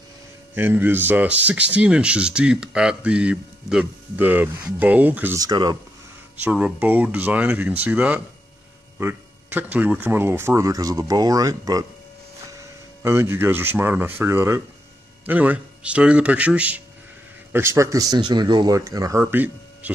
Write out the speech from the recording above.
And it is 16 inches deep at the bow, because it's got a sort of a bow design, if you can see that. But it technically would come out a little further because of the bow, right? But I think you guys are smart enough to figure that out. Anyway, study the pictures. I expect this thing's going to go like in a heartbeat. So